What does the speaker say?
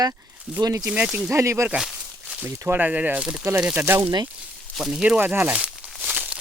दोन्हीची मॅचिंग झाली बरं का. म्हणजे थोडा कलर ह्याचा डाऊन नाही, पण हिरवा झाला आहे.